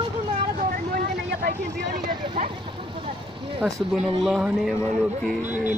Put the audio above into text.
حسبنا الله ونعم الوكيل.